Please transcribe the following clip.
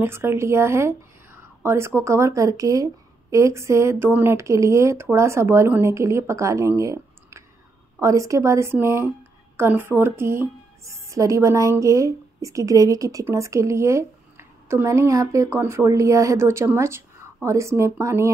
Mix कर लिया है और इसको कवर करके 1 से 2 मिनट के लिए थोड़ा सा बॉयल होने के लिए पका लेंगे। और इसके बाद इसमें कॉर्नफ्लोर की स्लरी बनाएंगे इसकी ग्रेवी की थिकनेस के लिए। तो मैंने यहाँ पे कॉर्नफ्लोर लिया है 2 चम्मच और इसमें पानी।